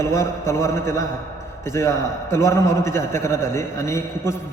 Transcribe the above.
तलवारनं त्याला त्याच्या तलवारनं मारून त्याची हत्या करण्यात आली आणि खूपच.